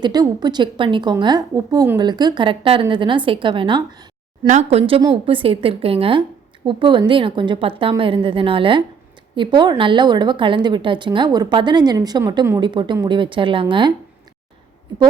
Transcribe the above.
சேர்த்துட்டு உப்பு செக் பண்ணிக்கோங்க. உப்பு உங்களுக்கு கரெக்டாக இருந்ததுன்னா சேர்க்க வேணாம். நான் கொஞ்சமாக உப்பு சேர்த்துருக்கேங்க. உப்பு வந்து எனக்கு கொஞ்சம் பத்தாமல் இருந்ததுனால. இப்போது நல்லா ஒரு தடவை கலந்து விட்டாச்சுங்க. ஒரு 15 நிமிஷம் மட்டும் மூடி போட்டு மூடி வச்சிடலாங்க. இப்போது.